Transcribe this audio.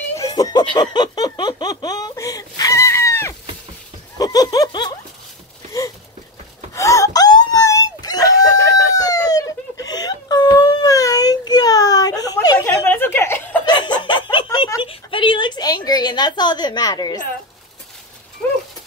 Oh my god! Oh my god! Doesn't look like him, but it's okay. But he looks angry, and that's all that matters. Yeah. Whew.